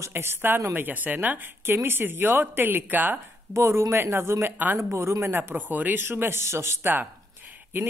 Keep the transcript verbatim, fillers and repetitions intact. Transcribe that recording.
Αισθάνομαι για σένα και εμείς οι δυο τελικά μπορούμε να δούμε αν μπορούμε να προχωρήσουμε σωστά. Είναι